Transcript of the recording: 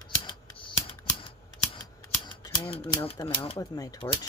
Try and melt them out with my torch.